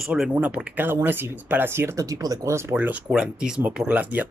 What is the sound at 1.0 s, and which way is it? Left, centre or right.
Speech, right.